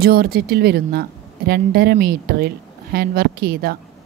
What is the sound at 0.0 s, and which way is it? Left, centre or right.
A woman's voice, right.